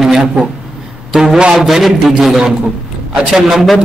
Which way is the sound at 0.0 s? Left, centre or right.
Centre.